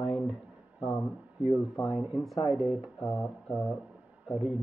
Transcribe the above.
You'll find inside it a readme.